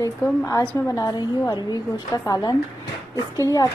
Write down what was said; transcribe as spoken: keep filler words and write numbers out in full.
आज मैं बना रही हूँ अरबी गोश्त का सालन। इसके लिए आप।